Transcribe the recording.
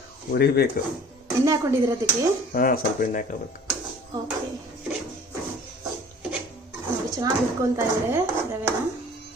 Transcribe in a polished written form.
ಹುರಿಬೇಕು. ಎಣ್ಣೆ ಹಾಕೊಂಡಿದ್ದೀರ ಅದಕ್ಕೆ? ಹಾಂ, ಸ್ವಲ್ಪ ಎಣ್ಣೆ ಹಾಕೋಬೇಕು. ಓಕೆ, ನೋಡಿ, ಚೆನ್ನಾಗಿ ಹುರ್ಕೊತಾ ಇದ್ದಾರೆ ರವೆನ.